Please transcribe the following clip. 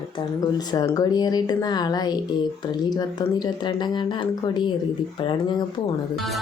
ഉത്സവം കൊടിയേറിയിട്ട് നാളായി. ഏപ്രിൽ 21, 22 എങ്ങാണ്ടാണ് കൊടിയേറിയത്. ഇപ്പോഴാണ് ഞങ്ങൾ പോണത്.